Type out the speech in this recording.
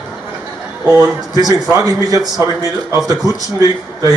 Und deswegen frage ich mich jetzt, habe ich mir auf der Kutschenweg, der